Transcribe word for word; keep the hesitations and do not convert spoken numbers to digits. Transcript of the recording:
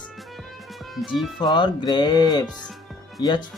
G for grapes. H.